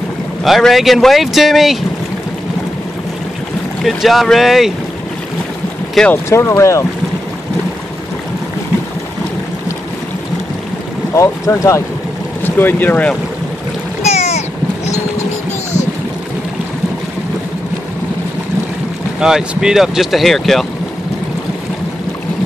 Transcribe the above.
All right, Reagan, wave to me. Good job, Ray. Kel, turn around. Oh, turn tight. Just go ahead and get around. All right, speed up just a hair, Kel.